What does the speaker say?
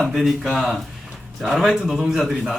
안 되니까 아르바이트 노동자들이.